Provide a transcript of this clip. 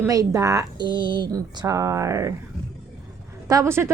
May daing, char. Tapos ito.